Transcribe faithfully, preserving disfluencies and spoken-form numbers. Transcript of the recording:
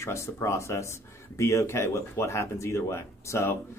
Trust the process. Be okay with what happens either way. So.